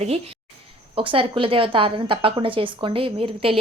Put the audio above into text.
ఒకసారి కులదేవత ఆరాధన తప్పకుండా చేసుకోండి. మీరు తెలియ.